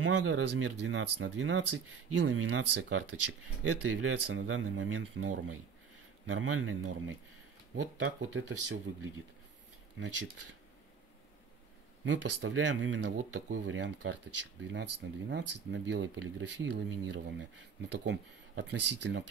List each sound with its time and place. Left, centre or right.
0.0 s speech: right
2.6 s speech: right
9.9 s speech: right
12.0 s speech: right